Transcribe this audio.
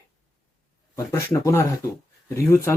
पण प्रश्न पुन्हा राहतो, रिव्ह्यू चालू.